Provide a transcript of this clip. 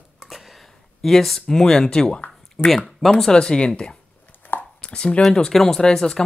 Y es muy antigua. Bien, vamos a la siguiente. Simplemente os quiero mostrar estas cámaras.